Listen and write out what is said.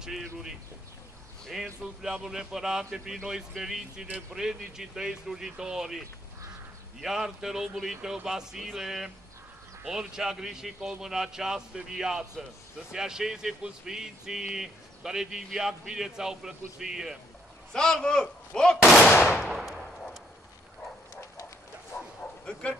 Ceruri. Însuți, Preamule Împărate, prin noi smeriții, nevrednicii tăi slujitori, iartă robului tău Vasile orice a greșit om în această viață, să se așeze cu sfinții care din veac bine ți-au plăcut ție. Salvă! Foc! Încărcăm.